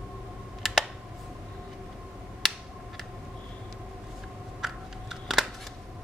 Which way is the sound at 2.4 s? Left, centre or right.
Centre.